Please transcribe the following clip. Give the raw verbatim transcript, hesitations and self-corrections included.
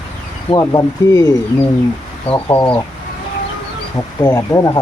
งวดวันที่หนึ่งตค หกแปดด้วยนะครับ